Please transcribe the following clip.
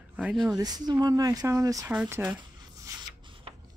I know this is the one I found is hard to.